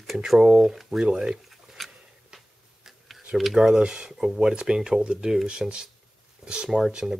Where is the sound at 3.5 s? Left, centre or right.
Centre.